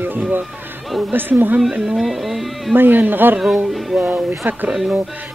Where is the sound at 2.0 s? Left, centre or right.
Centre.